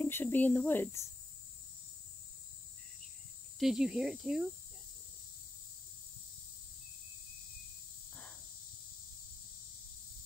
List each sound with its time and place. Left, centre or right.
0.0 s speech: centre
3.5 s speech: centre
8.1 s snake: centre